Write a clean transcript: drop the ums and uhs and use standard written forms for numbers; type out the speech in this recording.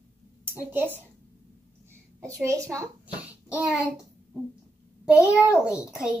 Like this. It's really small. And barely could